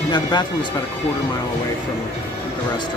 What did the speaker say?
Now the bathroom is about a quarter mile away from the restaurant.